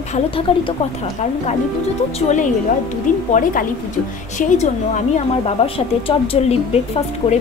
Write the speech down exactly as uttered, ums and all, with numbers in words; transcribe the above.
ভালো থাকারই তো কথা, কারণ কালী পুজো তো চলেই এলো, আর দুদিন পরে কালী পুজো। সেই জন্য আমি আমার বাবার সাথে চটজলদি ব্রেকফাস্ট করে।